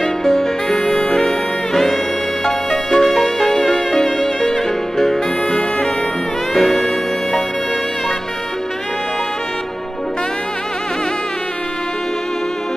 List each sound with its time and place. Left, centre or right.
0.0 s music: centre
0.7 s music: left
2.9 s music: centre
5.5 s saxophone: left
6.5 s music: centre